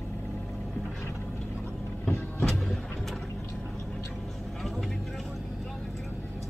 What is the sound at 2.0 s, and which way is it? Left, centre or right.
Vehicle, centre.